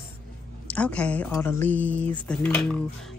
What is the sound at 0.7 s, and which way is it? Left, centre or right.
Speech, centre.